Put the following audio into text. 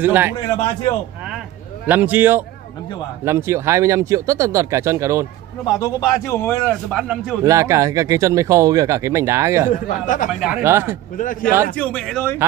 Giữ lại. Đây là 3 triệu. 5 triệu. 5 triệu à? 5 triệu, 25 triệu, tất tần tật cả chân cả đôn. Nó bảo tôi có 3 triệu mà bây giờ bán 5 triệu. Là cả cái chân mày khô kìa, cả cái mảnh đá kìa. Mảnh đá này. Đó. 2 triệu mẹ thôi.